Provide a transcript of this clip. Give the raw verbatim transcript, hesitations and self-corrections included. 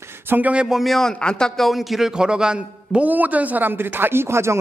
성경에 보면 안타까운 길을 걸어간 모든 사람들이 다 이 과정을